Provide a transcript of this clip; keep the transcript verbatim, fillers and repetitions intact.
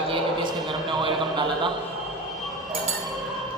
ये क्योंकि इसके अंदर हमने ऑयल कम डाला था।